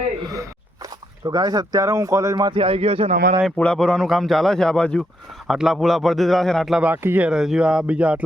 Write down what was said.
તો ગાઈસ, અત્યારે હું કોલેજમાંથી આવી ગયો છે ને અમારે અહીં પૂળા ભરવાનું કામ ચાલે છે. આ બાજુ આટલા પૂળા ભરી દીધા છે ને આટલા બાકી છે, હજુ આ બીજા આટલા.